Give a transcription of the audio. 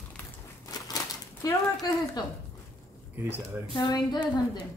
Quiero ver qué es esto. ¿Qué dice? A ver. Se ve interesante.